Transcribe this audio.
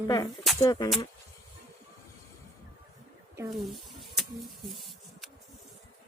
แปะสติกเกอร์กันนะ จัง